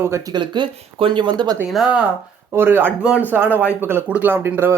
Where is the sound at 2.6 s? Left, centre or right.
Right.